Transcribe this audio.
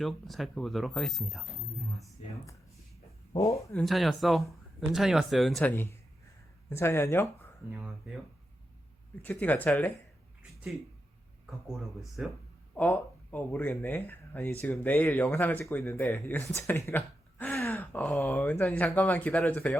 쭉 살펴보도록 하겠습니다. 안녕하세요. 어? 은찬이 왔어. 은찬이 왔어요. 은찬이. 은찬이 안녕? 안녕하세요. 큐티 같이 할래? 큐티 갖고 오라고 했어요? 모르겠네. 아니, 지금 내일 영상을 찍고 있는데, 은찬이가, 은찬이 잠깐만 기다려주세요.